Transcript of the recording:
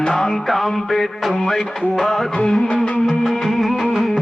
நான்காம் வேற்றுமைக்கு ஆகும்.